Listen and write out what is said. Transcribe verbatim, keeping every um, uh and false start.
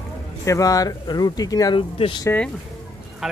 এবার রুটি কেনার উদ্দেশ্যে।